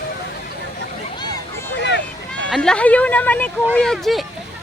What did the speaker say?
Ang layo naman ni Kuya G.